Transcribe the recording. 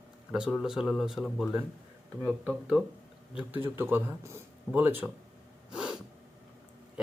রাসূলুল্লাহ সাল্লাল্লাহু আলাইহি সাল্লাম বললেন, তুমি অত্যন্ত যুক্তিযুক্ত কথা বলেছ।